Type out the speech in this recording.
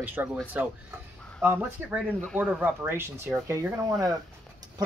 Struggle with. So let's get right into the order of operations here, okay? You're going to want to put